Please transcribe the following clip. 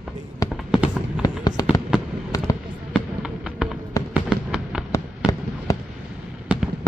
Ei,